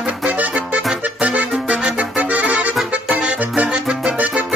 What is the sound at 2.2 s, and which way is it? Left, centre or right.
Accordion, right.